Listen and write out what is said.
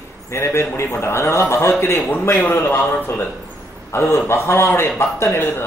நிறைய பேர் முடிவு பண்றாங்க. அதனாலதான் பகவத்கீதை உண்மை உறவுல வாங்கணும்னு சொல்றது. அது ஒரு பகவானுடைய பக்தன் எழுதுனது.